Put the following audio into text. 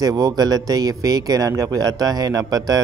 है वो गलत है, ये फेक है, ना इनका कोई आता है ना पता है।